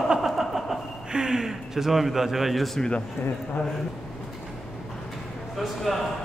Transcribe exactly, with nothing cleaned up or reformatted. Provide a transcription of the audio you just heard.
죄송합니다. 제가 이렇습니다. 예. 수고하셨습니다.